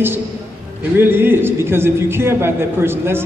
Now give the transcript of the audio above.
It really is, because if you care about that person, that's